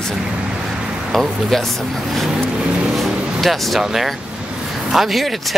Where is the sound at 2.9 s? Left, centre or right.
Centre.